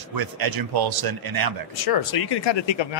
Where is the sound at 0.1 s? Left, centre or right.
Right.